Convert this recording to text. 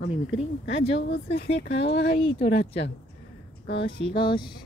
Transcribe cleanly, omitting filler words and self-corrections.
お耳くりん。あ、上手ね。かわいいトラちゃん。ゴシゴシ。